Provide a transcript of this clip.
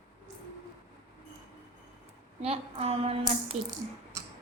และเอามันมาติด